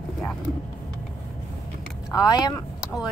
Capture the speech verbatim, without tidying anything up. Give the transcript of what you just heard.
Yeah. I am.